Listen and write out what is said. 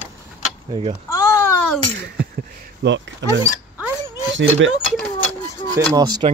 There you go. Oh! Look, and then I haven't used just need a bit more strength.